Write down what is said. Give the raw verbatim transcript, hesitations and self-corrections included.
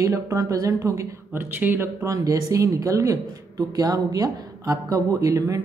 Electron present होंगे और छः इलेक्ट्रॉन जैसे ही निकल गए तो क्या हो गया आपका वो एलिमेंट।